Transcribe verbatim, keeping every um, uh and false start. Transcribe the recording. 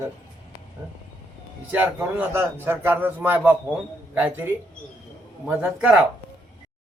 हं? विचार करून आता सरकारनंच मायबाप होऊन काहीतरी मदत करावं.